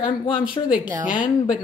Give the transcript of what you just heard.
Well, I'm sure they can, but